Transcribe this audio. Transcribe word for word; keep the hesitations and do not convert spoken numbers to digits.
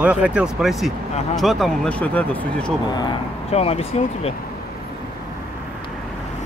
Я хотел спросить, Ага. что там насчет этого судьи, что было? Что, он объяснил тебе?